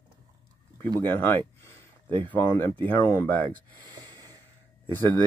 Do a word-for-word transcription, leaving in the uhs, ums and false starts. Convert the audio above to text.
People getting high. They found empty heroin bags. They said they